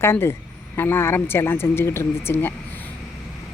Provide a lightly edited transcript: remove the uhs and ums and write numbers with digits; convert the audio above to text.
உட்காந்து எல்லாம் ஆரம்பித்து எல்லாம் செஞ்சுக்கிட்டு இருந்துச்சுங்க.